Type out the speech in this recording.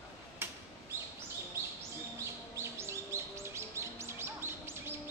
(no speech)